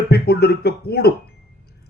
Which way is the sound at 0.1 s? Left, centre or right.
Left.